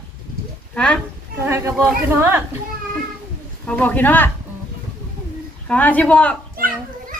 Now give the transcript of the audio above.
ฮะ เขาให้กระบอกขึ้นฮอด เขาบอกคิดว่า เขาหาสิบอก เออ